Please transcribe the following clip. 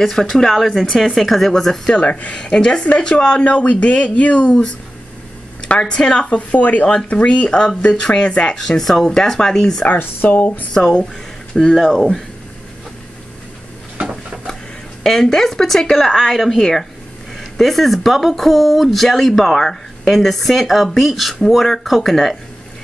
This for $2.10 because it was a filler. And just to let you all know, we did use our 10 off of 40 on 3 of the transactions. So that's why these are so, so low. And this particular item here, this is Bubble Cool Jelly Bar in the scent of Beach Water Coconut.